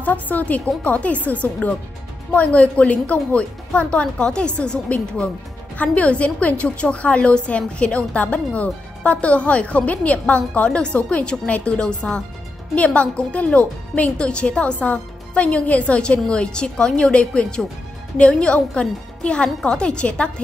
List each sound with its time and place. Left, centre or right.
0.0 s a woman's voice: left